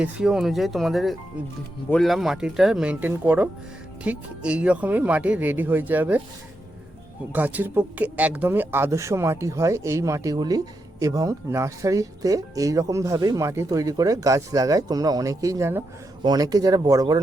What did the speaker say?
Ratio অনুযায়ী তোমাদের বললাম মাটিটা মেনটেন করো, ঠিক এই রকমই মাটি রেডি হয়ে যাবে। গাছের পক্ষে একদমই আদর্শ মাটি হয় এই মাটিগুলি, এবং নার্সারিতে এই রকমভাবেই মাটি তৈরি করে গাছ লাগায়। তোমরা অনেকেই জানো, অনেকে যারা বড় বড়।